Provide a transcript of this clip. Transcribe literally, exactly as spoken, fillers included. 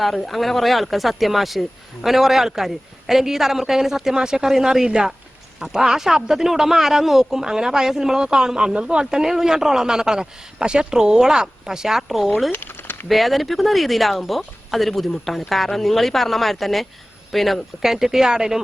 അങ്ങനെ കുറേ ആൾക്കാർ, സത്യമാഷ്, അങ്ങനെ കുറേ ആൾക്കാർ. അല്ലെങ്കിൽ ഈ തലമുറക്ക് എങ്ങനെ സത്യമാഷൊക്കെ അറിയുന്ന അറിയില്ല. അപ്പൊ ആ ശബ്ദത്തിന് ഉടമ ആരാന്ന് നോക്കും. അങ്ങനെ പഴയ സിനിമകളൊക്കെ കാണും. അന്നതുപോലെ തന്നെയുള്ളൂ ഞാൻ ട്രോളർമാരൊക്കെ. പക്ഷെ ട്രോളാം, പക്ഷെ ആ ട്രോള് വേദനിപ്പിക്കുന്ന രീതിയിലാകുമ്പോൾ അതൊരു ബുദ്ധിമുട്ടാണ്. കാരണം നിങ്ങൾ ഈ പറഞ്ഞ മാതിരി തന്നെ പിന്നെ കിണറ്റിക്ക് ആടലും.